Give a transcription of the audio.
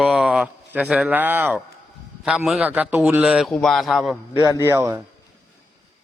จะเสร็จแล้ว ทำเหมือนกับการ์ตูนเลยครูบาทำเดือนเดียว